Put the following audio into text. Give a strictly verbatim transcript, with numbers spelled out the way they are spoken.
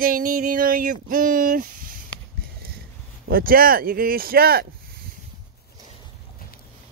Ain't eating all your food. Watch out, you're gonna get shot.